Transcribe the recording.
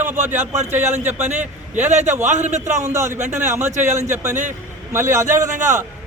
Board ఏర్పాటు చేయాలని చెప్పని, ఏదైతే వాహనమిత్ర ఉందో అది వెంటనే అమలు చేయాలని చెప్పని, మళ్ళీ అదేవిధంగా.